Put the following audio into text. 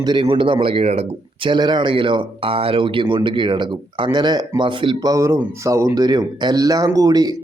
സൗന്ദര്യം കൊണ്ട് നമ്മളെ കീഴടക്കും, ചിലരാണെങ്കിലോ ആരോഗ്യം കൊണ്ട് കീഴടക്കും. അങ്ങനെ മസിൽ പവറും സൗന്ദര്യവും എല്ലാം കൂടി.